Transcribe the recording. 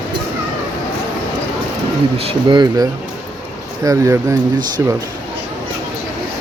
Girişi böyle. Her yerden girişi var.